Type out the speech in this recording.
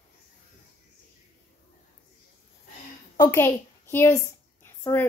Okay, here's for